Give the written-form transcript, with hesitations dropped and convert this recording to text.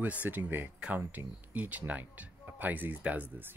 Were sitting there counting each night. A Pisces does this.